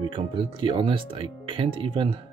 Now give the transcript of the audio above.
To be completely honest, I can't even